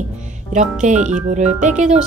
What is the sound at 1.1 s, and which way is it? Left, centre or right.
Speech, right.